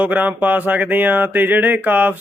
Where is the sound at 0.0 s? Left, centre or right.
Right.